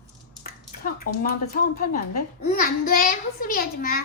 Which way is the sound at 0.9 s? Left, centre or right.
Left.